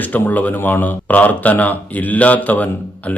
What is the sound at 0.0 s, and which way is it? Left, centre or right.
Speech, left.